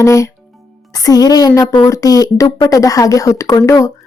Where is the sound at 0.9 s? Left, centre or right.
Left.